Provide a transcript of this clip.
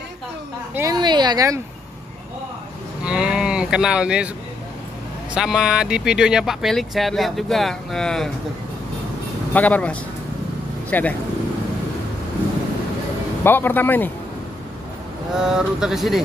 Ini ya kan? Kenal nih sama di videonya Pak Felix saya lihat juga. Nah, apa kabar Mas? Sehat ya? Bawa pertama ini? Rute ke sini.